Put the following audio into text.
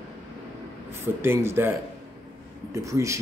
For things that depreciate.